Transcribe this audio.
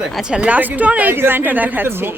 আচ্ছা, last one এই ডিজাইনটা দেখাচ্ছি।